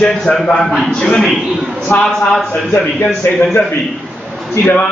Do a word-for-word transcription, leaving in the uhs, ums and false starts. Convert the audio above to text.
圈成反比，请问你叉叉成正比跟谁成正比？记得吗？